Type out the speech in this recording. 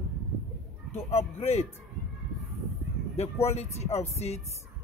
To upgrade the quality of seeds.